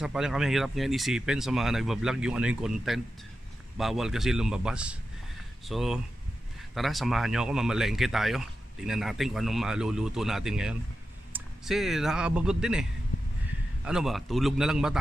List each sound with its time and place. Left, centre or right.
0.0 s speech: centre
13.8 s speech: centre